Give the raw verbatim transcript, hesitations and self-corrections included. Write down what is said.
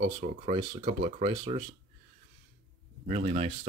Also a Chrysler, a couple of Chryslers. Really nice stuff.